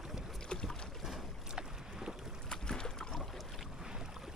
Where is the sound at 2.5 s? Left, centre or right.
Centre.